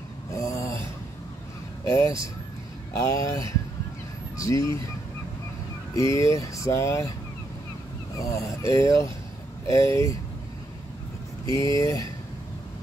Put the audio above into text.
S I G N sign L A N.